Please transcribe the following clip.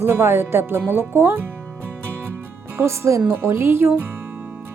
Вливаю тепле молоко, рослинну олію.